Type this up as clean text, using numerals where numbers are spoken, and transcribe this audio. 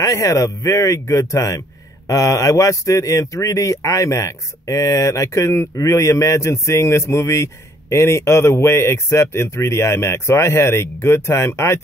I had a very good time. I watched it in 3D IMAX, and I couldn't really imagine seeing this movie any other way except in 3D IMAX. So I had a good time. I